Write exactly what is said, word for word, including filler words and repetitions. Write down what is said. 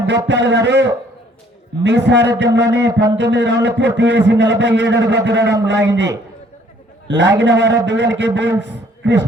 గోపాల్ గారు మీ సారథ్యంలోనే పంతొమ్మిది రౌండ్లు పూర్తి చేసి నలభై ఏడు అడుగుల దూరం లాగింది. లాగిన వారు బిఎల్కే బుల్స్ కృష్ణ.